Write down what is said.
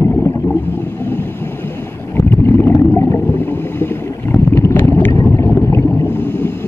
(no speech)